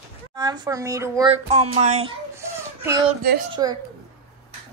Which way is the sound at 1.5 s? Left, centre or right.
Right.